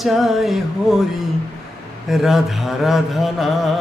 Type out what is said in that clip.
যায় হরি রাধা রাধা।